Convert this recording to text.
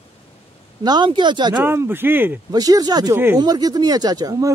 नाम क्या है चाचा? नाम बशीर। बशीर चाचू, बशीर। उम्र कितनी है चाचा? उम्र।